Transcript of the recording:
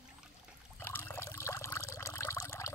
(no speech)